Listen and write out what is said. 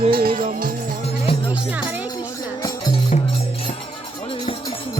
Hare Krishna Hare Krishna. Hare Krishna.